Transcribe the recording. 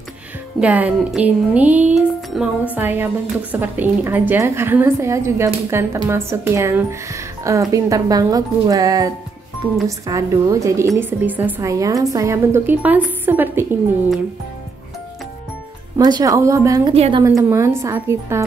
Dan ini mau saya bentuk seperti ini aja karena saya juga bukan termasuk yang pintar banget buat bungkus kado. Jadi ini sebisa saya bentuk kipas seperti ini. Masya Allah banget ya teman-teman, saat kita